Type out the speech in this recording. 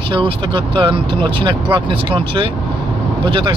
Się już ten odcinek płatny skończy. Będzie tak.